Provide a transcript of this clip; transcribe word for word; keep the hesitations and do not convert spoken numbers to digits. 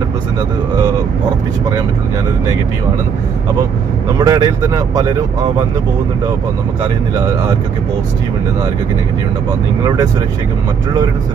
Percent അത് ഉറപ്പിച്ച് പറയാൻ പറ്റുള്ളൂ ഞാനൊരു നെഗറ്റീവ് ആണെന്ന്. അപ്പം നമ്മുടെ ഇടയിൽ തന്നെ പലരും വന്ന് പോകുന്നുണ്ട്. അപ്പം നമുക്കറിയുന്നില്ല ആർക്കൊക്കെ പോസിറ്റീവ് ഉണ്ടെന്ന്, ആർക്കൊക്കെ നെഗറ്റീവ് ഉണ്ട്. അപ്പം നിങ്ങളുടെ സുരക്ഷയ്ക്കും മറ്റുള്ളവരുടെ